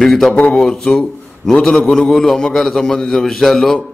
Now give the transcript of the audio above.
మీకు తప్పకపోవచ్చు. నూతన కొనుగోలు, అమ్మకాలకు సంబంధించిన విషయాల్లో.